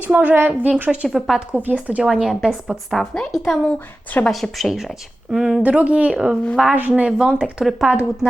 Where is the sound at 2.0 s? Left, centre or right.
Centre.